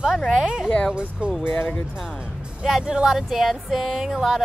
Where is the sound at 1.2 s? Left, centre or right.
Right.